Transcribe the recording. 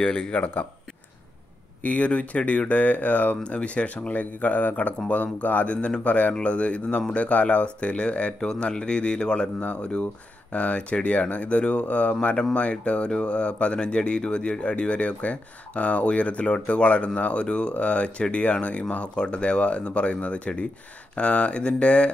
വീഡിയോയിലേക്ക് കടക്കാം. ഈ ഒരു ചെടിയുടെ വിശേഷങ്ങളിലേക്ക് കടക്കുമ്പോൾ നമുക്ക് ആദ്യം തന്നെ പറയാനുള്ളത്, ഇത് നമ്മുടെ കാലാവസ്ഥയിൽ ഏറ്റവും നല്ല രീതിയിൽ വളരുന്ന ഒരു ചെടിയാണ്. ഇതൊരു മരമായിട്ട് ഒരു 15 അടി 20 അടി വരെയൊക്കെ ഉയരത്തിലോട്ട് വളരുന്ന ഒരു ചെടിയാണ് ഈ മഹക്കോട്ട ദേവ എന്ന് പറയുന്നത് ചെടി. ഇതിന്റെ